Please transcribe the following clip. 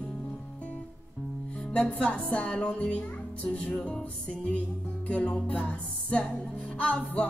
Même face à l'ennui, toujours ces nuits que l'on passe seul à voir.